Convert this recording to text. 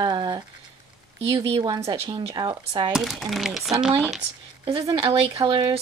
UV ones that change outside in the sunlight. This is an LA Colors.